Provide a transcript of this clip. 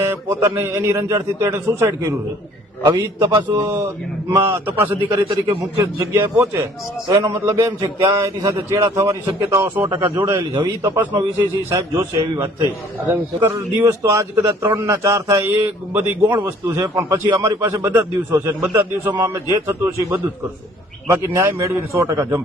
પોતાની એની રંજાડથી તો એને સુસાઇડ કર્યું છે. હવે એ જ તપાસમાં તપાસ અધિકારી તરીકે મુખ્ય જગ્યાએ પહોંચે તો એનો મતલબ એમ છે કે ત્યાં એની સાથે ચેડા થવાની શક્યતાઓ 100% જોડાયેલી છે. હવે એ તપાસનો વિષય છે, એ સાહેબ જોશે એવી વાત થઈ. દિવસ તો આજ કદાચ 3 ના 4 થાય એ બધી ગૌણ વસ્તુ છે, પણ પછી અમારી પાસે બધા જ દિવસો છે અને બધા જ દિવસોમાં અમે જે થતું છે એ બધું જ કરશું. બાકી ન્યાય મેળવીને 100% જમ.